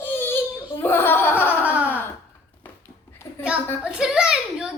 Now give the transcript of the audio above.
어머. 야, 슬라임.